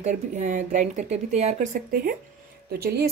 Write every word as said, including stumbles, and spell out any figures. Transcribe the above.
कर भी ग्राइंड करके भी तैयार कर सकते हैं। तो चलिए।